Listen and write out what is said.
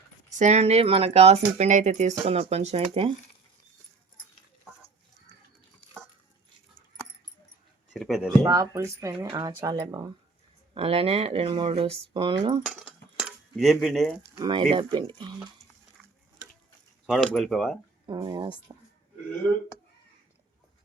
సరే అండి, మనకు కావాల్సిన పిండి అయితే తీసుకుందాం కొంచెం అయితే. సరిపోయింది అది. బాగా పులిసిపోయింది. చాలే బాగా. అలానే 2-3 స్పూన్లు ఇదేం పిండి? మైదా పిండి. సోడా కలిపావా? వేస్తా.